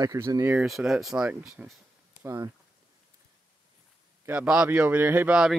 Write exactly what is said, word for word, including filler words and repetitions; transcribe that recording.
Hikers in the area, so that's like fun. Got Bobby over there. Hey, Bobby.